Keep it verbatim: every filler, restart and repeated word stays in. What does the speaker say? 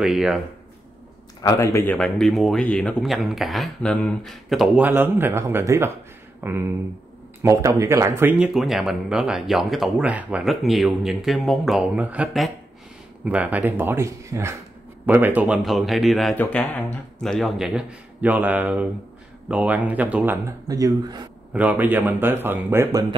Vì ở đây bây giờ bạn đi mua cái gì nó cũng nhanh cả, nên cái tủ quá lớn thì nó không cần thiết đâu. Uhm, một trong những cái lãng phí nhất của nhà mình đó là dọn cái tủ ra và rất nhiều những cái món đồ nó hết đát và phải đem bỏ đi. Bởi vậy tụi mình thường hay đi ra cho cá ăn là do vậy á, do là đồ ăn trong tủ lạnh nó dư. Rồi bây giờ mình tới phần bếp bên trong.